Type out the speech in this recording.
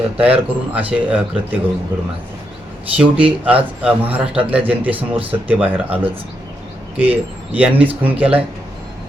तयार करून असे कृत्य घडून आहे. शेवटी आज महाराष्ट्रातल्या जनतेसमोर सत्य बाहेर आलंच की यांनीच खून केला आहे.